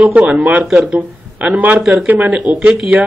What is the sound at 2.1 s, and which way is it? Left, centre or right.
Speech, right.